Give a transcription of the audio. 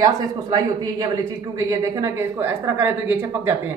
यहाँ से इसको सिलाई होती है ये वाली चीज़, क्योंकि ये देखें ना कि इसको इस तरह करें तो ये चिपक जाते हैं।